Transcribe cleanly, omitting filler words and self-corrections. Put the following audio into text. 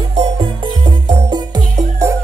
(no speech)